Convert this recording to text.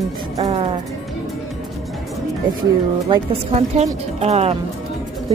If you like this content,